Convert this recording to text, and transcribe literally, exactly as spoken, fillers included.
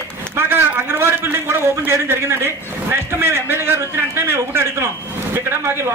మాకు అంగన్వాడీ బిల్డింగ్ కూడా ఓపెన్ చేయడం జరిగిందండి. నెక్స్ట్ మేము ఎమ్మెల్యే గారు వచ్చిన వెంటనే మేము ఒకటి అడుగుతున్నాం, ఇక్కడ మాకు.